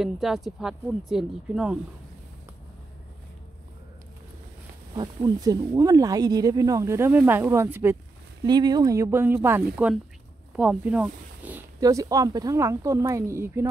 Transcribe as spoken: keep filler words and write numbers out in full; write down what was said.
นจ้าสิพัดวุ้นเส้นอีกพี่น้อง ผัดวุ้นเส้นอุ้ยมันหลายอีดีเด้อพี่น้องเดี๋ยวเด้อแม่หมายอุดรสิไปรีวิวให้อยู่เบิ่งอยู่บ้านอีกก่อน พร้อมพี่น้อง เดี๋ยวสิอ้อมไปทางหลังต้นไม้นี่อีกพี่น้อง